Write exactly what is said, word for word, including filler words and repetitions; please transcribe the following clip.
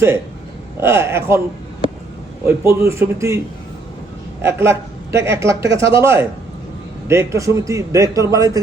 হ্যাঁ, এখন ওই প্রযোজক সমিতি এক লাখ টাকা এক লাখ টাকা চাঁদা লয়, ডিরেক্টর সমিতি ডিরেক্টর বানাইতে।